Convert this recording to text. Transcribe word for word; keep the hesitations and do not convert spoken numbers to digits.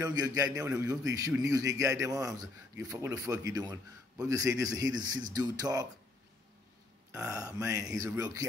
Don't get goddamn, you shoot needles in your goddamn arms. You fuck what the fuck you doing? But just say this, he this, see this dude talk. Ah, man, he's a real